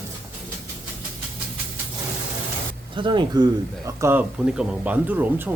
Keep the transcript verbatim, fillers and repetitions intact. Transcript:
사장님, 그 네. 아까 보니까 막 만두를 엄청.